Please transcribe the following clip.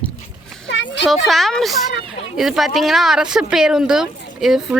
So ஃபேம்ஸ், இது பார்த்தீங்கன்னா அரசு பேருந்து. இது ஃபுல்.